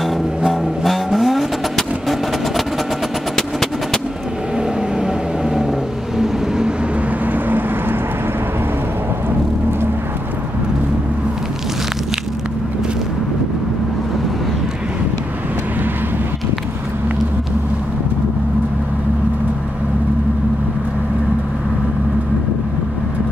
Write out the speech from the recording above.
(no speech)